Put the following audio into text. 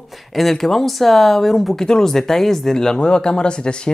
En el que vamos a ver un poquito los detalles de la nueva cámara.